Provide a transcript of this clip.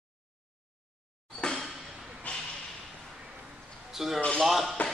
So there are a lot